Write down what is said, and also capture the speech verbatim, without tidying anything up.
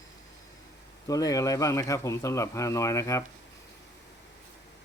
ตัวเลขอะไรบ้างนะครับ ผมสำหรับฮานอยนะครับ